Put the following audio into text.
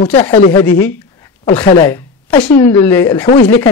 متاحة لهذه الخلايا. اش الحوايج اللي كان.